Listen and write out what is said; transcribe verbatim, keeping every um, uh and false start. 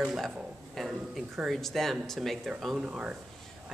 Level and encourage them to make their own art.